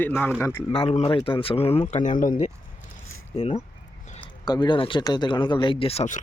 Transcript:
4 గంటలు 4:30 అవుతుంది సమయము, కానీ ఎండ ఉంది. నేను ఒక వీడియో నచ్చినట్లయితే కనుక లైక్ చేసి సబ్స్క్రైబ్.